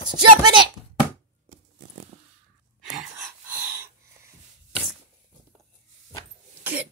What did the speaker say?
Let's jump in it! Good.